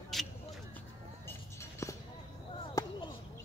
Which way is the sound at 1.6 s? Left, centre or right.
Centre.